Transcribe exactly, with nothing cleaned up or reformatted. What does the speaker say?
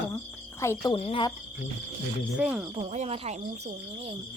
ผมไข่ตุ๋นครับ ซึ่งผมก็จะมาถ่ายมุมสูงนี้นี่เอง